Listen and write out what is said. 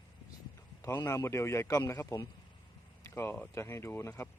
ท้องนาโมเดลยายก้อมนะครับผม ก็จะให้ดูนะครับ